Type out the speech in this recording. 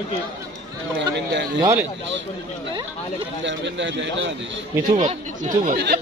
Maali? YouTuber, YouTuber.